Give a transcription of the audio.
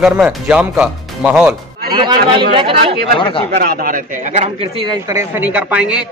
में जाम का माहौल। केवल कृषि पर आधारित है। अगर हम कृषि इस तरह से नहीं कर पाएंगे।